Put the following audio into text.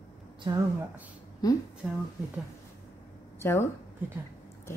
Jauh nggak? Hmm? Jauh beda. Jauh? Beda. Oke.